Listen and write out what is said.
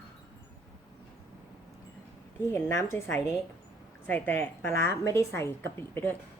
ที่เห็นน้ำใสๆนี้ ใส่แต่ปลาร้าไม่ได้ใส่กะปิไปด้วย